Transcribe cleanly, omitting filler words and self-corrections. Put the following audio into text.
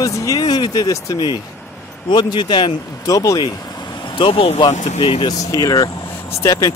Was you who did this to me. Wouldn't you then double want to be this healer, step into